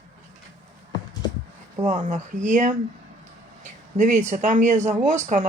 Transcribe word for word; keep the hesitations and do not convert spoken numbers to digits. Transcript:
В планах є. Дивіться, там є загвоздка.